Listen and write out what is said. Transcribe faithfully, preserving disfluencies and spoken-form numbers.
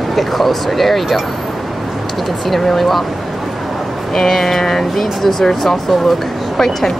Get closer. There you go. You can see them really well. And these desserts also look quite tempting.